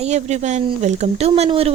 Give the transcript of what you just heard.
Hi everyone, welcome to మన ఊరు.